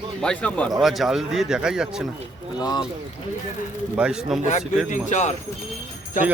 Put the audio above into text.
22 নম্বর। বাবা, জাল দিয়ে দেখাই যাচ্ছে না। লাল। 22 নম্বর সিটের 1 2 3 মাছ। 4। ঠিক।